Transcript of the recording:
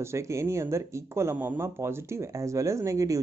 થશે કે એની અંદર equal અમાઉન્ટમાં positive as well as negative.